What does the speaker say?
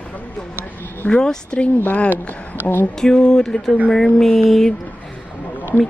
Drawstring bag. Oh, cute. Little Mermaid.